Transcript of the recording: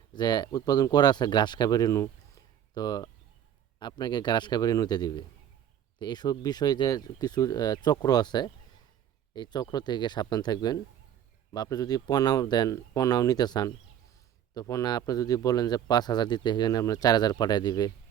যে উৎপাদন করা আছে গ্রাস কাপের রেণু, তো আপনাকে গ্রাস কাপের রেণুতে দিবে। তো এইসব বিষয়ে যে কিছু চক্র আছে, এই চক্র থেকে সাবধান থাকবেন। বা আপনি যদি পোনাও দেন, পোনাও নিতে চান, তো পোনা আপনি যদি বলেন যে 5,000 দিতে, সেখানে আপনার 4,000 পাঠিয়ে দিবে।